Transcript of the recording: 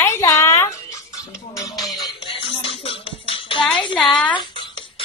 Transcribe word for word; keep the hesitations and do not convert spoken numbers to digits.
Carla? Carla?